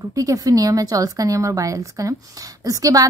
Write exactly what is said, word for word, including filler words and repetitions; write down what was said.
ठीक है। फिर नियम है चार्ल्स का नियम और बायल्स का नियम। उसके बाद।